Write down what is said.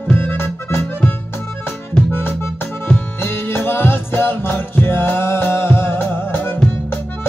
Te llevaste al marchar.